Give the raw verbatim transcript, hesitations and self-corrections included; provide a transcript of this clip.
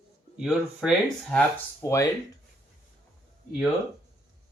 Your friends have spoiled your.